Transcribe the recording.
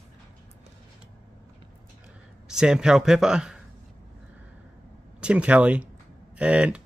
Sam Powell-Pepper, Tim Kelly, and